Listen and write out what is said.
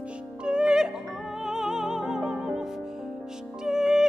Steh auf, steh.